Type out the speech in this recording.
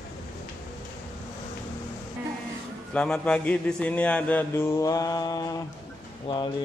Selamat pagi, di sini ada dua wali.